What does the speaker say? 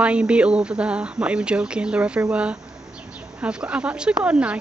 Flying beetle over there. I'm not even joking, they're everywhere. I've actually got a nice